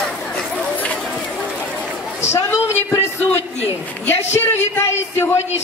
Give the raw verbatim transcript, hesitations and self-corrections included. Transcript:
Шановні присутні, я щиро вітаю сьогодні.